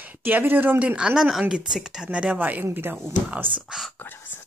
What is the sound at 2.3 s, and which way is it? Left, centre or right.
Speech, right.